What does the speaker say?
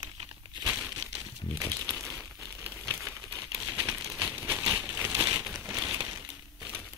Mitäs?